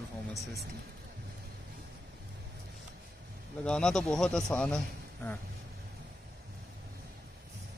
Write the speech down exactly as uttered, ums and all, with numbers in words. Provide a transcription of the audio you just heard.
Performance है इसकी। लगाना तो बहुत आसान है। हाँ।